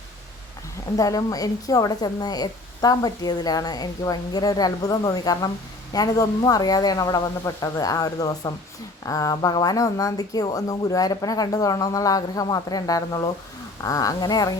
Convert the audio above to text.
എന്തായാലും എനിക്കും അവിടെ ചെന്ന് എത്താൻ പറ്റിയതിലാണ് എനിക്ക് ഭയങ്കര ഒരു അത്ഭുതം തോന്നി. കാരണം ഞാനിതൊന്നും അറിയാതെയാണ് അവിടെ വന്ന് പെട്ടത് ആ ഒരു ദിവസം. ഭഗവാനെ ഒന്നാം തീയതിക്ക് ഒന്നും ഗുരുവായൂരപ്പനെ കണ്ടു തൊഴണമെന്നുള്ള ആഗ്രഹം മാത്രമേ ഉണ്ടായിരുന്നുള്ളൂ. അങ്ങനെ ഇറങ്ങി.